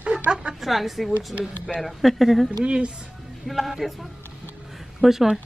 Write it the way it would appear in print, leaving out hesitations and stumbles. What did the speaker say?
Trying to see which looks better. Yes. You like this one? Which one?